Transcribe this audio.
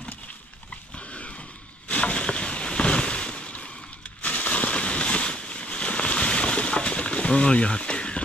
Oh, ya.